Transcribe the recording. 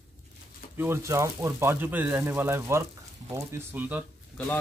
Pure जाम और बाजू पे रहने वाला है वर्क, बहुत ही सुंदर गला।